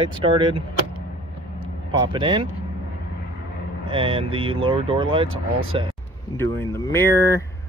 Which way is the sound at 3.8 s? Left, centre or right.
Centre.